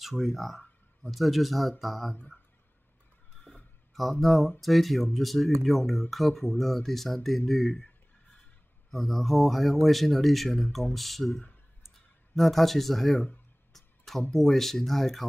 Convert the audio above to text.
除以 R，啊，这就是它的答案了。好，那这一题我们就是运用了克卜勒第三定律，啊，然后还有卫星的力学能公式。那它其实还有同步卫星，它还考。